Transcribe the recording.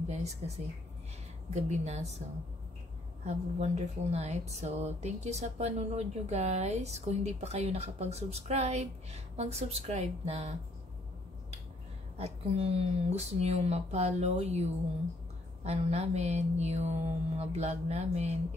Guys, kasi gabi na, so have a wonderful night. So, thank you sa panonood nyo, guys. Kung hindi pa kayo nakapag-subscribe, mag-subscribe na. At kung gusto niyo ma-follow yung ano namin, yung mga vlog namin,